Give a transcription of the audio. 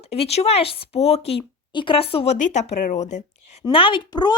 Відчуваєш спокій і красу води та природи. Навіть просто.